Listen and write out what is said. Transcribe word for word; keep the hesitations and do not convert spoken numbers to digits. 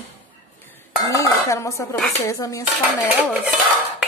E eu quero mostrar pra vocês as minhas panelas.